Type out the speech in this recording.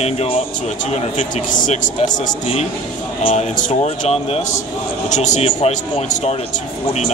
Can go up to a 256 SSD in storage on this, but you'll see a price point start at $249.